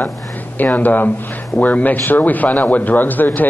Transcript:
And we make sure we find out what drugs they're taking.